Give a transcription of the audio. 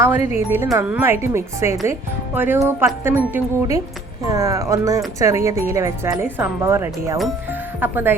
ആ ഒരു രീതിയിൽ നന്നായിട്ട് മിക്സ് ചെയ്ത് ഒരു 10 മിനിറ്റും കൂടി ഒന്ന് ചെറിയ തീയിൽ വെച്ചാൽ സംഭവം റെഡിയാവും. അപ്പോൾ.